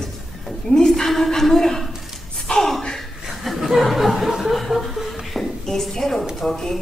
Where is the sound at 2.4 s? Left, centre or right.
Centre.